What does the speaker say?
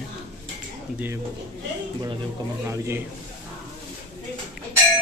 देव बड़ा देव कमलनाग जी।